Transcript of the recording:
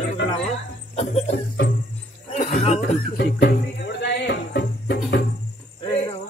Check करेंगे।